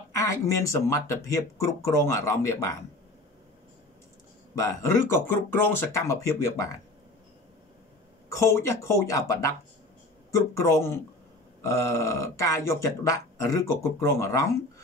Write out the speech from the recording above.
អាចមានសមត្ថភាពគ្រប់គ្រងអារម្មណ៍វាបាន បាទ ឬក៏គ្រប់គ្រងសកម្មភាពវាបាន។ ខូចអាប្រដាប់គ្រប់គ្រងការយកចិត្តទុកដាក់ ឬក៏គ្រប់គ្រងអារម្មណ៍។